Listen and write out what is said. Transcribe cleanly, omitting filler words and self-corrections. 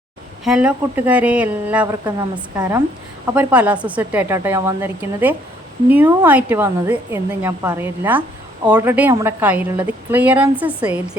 Hello കൂട്ടുകാരെ, എല്ലാവർക്കും നമസ്കാരം. അപ്പോൾ ഒരു പലാസോ സെറ്റ് ആയിട്ടാട്ടോ ഞാൻ വന്നിരിക്കുന്നത്. ന്യൂ ആയിട്ട് വന്നത് എന്ന് ഞാൻ പറയില്ല, ഓൾറെഡി നമ്മുടെ കയ്യിലുള്ളത് ക്ലിയറൻസ് സെയിൽ.